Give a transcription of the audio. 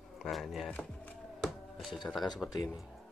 Nah, ini ya hasil cetakan seperti ini.